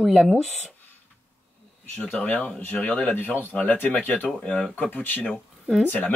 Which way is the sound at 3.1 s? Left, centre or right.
Left.